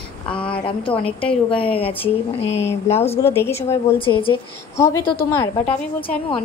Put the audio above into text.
আর আমি তো অনেকটাই রোগা হয়ে গেছি, মানে ব্লাউজগুলো দেখে সবাই বলছে যে হবে তো তোমার, বাট আমি বলছি আমি।